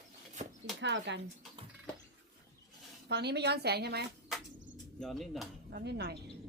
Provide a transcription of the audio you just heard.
กินข้าวกัน ฝั่งนี้ไม่ย้อนแสงใช่ไหม ย้อนนิดหน่อย ย้อนนิดหน่อย